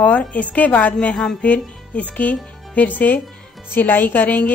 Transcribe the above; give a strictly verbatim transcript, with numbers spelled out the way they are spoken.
और इसके बाद में हम फिर इसकी फिर से सिलाई करेंगे।